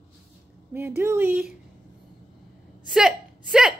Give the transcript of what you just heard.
Manduli. Sit, sit.